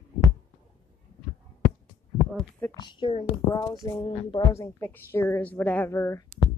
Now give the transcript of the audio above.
Or fixture, the browsing fixtures, whatever.